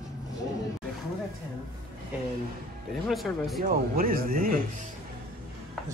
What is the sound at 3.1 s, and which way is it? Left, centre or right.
Speech, centre.